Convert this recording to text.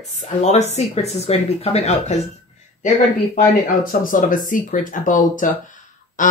A lot of secrets is going to be coming out because they're going to be finding out some sort of a secret about